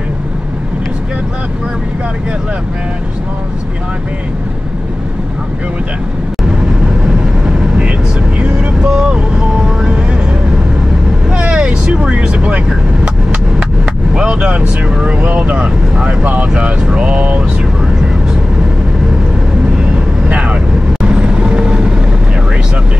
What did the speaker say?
You just get left wherever you gotta get left, man. Just as long as it's behind me, I'm good with that. It's a beautiful morning. Hey, Subaru used a blinker. Well done, Subaru. Well done. I apologize for all the Subaru jokes. Now I don't. Yeah, race update.